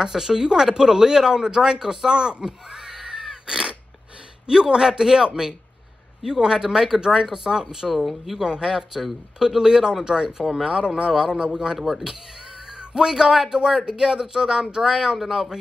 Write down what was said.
I said, so you going to have to put a lid on the drink or something. You going to have to help me. You going to have to make a drink or something, so you going to have to put the lid on the drink for me. I don't know. I don't know. We're going to have to work together. We going to have to work together, so I'm drowning over here.